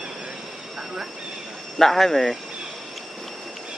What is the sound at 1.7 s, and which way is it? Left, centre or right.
Speech, centre.